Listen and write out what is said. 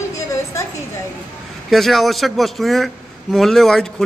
ये व्यवस्था की जाएगी। कैसे आवश्यक वस्तुएं मोहल्ले वाइज।